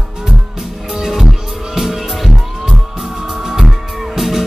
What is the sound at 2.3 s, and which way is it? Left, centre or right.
Music, centre.